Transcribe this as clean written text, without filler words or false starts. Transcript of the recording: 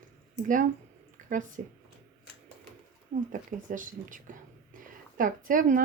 Для краси. Ось такий зажимчик. Так, це в нас.